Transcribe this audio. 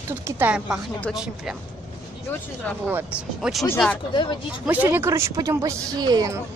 Тут Китаем пахнет очень прям. И очень жарко. Вот. Очень жарко. Мы сегодня, короче, пойдем в бассейн.